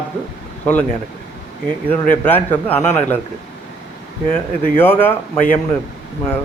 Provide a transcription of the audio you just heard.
சொல்லுங்கள் எனக்கு. இதனுடைய பிரான்ச் வந்து அண்ணா நகரில் இருக்குது. இது யோகா மையம்னு.